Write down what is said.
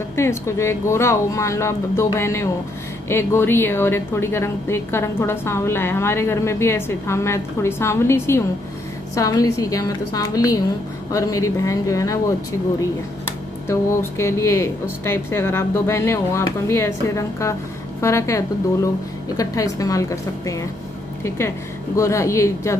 सकते हैं इसको। जो एक गोरा हो, मान लो आप दो बहनें हो, एक गोरी है और एक थोड़ी का रंग, एक का रंग थोड़ा सांवला है। हमारे घर में भी ऐसे था, मैं तो थोड़ी सांवली सी हूँ, सांवली सी क्या, मैं तो सांवली हूँ, और मेरी बहन जो है ना वो अच्छी गोरी है। तो वो उसके लिए उस टाइप से अगर आप दो बहनें हो, आप में भी ऐसे रंग का फ़र्क है, तो दो लोग इकट्ठा इस्तेमाल कर सकते हैं, ठीक है। गोरा ये ज़्यादा।